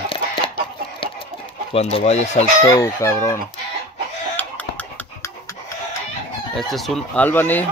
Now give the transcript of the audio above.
Cuando vayas al show, cabrón. Este es un Albany.